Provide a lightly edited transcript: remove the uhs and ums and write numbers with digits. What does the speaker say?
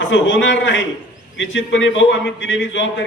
असं होणार नाही. निश्चितपणे भाऊ, आम्ही दिलेली जबाबदारी.